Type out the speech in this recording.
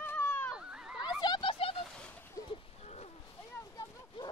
Attention, attention, attention.